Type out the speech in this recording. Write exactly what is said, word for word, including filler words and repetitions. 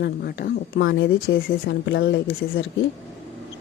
అనమాట. ఉప్మా అనేది చేసేసాను పిల్లలు లేచేసరికి.